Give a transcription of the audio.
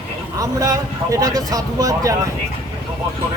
আমরা এটাকে সাধুবাদ জানাই।